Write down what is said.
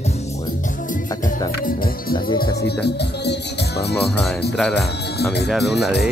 Bueno, acá están, ¿eh? Las 10 casitas. Vamos a entrar a mirar una de